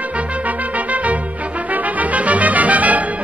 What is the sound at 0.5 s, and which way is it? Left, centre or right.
Music, right.